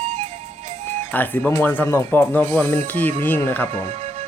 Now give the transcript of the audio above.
อาจสิบ่ม่วนส่ำน้องป๊อบเนาะเพราะว่ามันเป็นคีย์ผู้หญิงนะครับผม